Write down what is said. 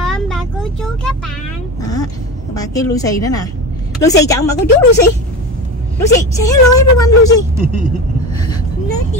Bà cô chú các bạn. Đó, bà kêu Lucy nữa nè. Lucy chào bà cô chú Lucy. Lucy, say hello everyone, Lucy. Lucy.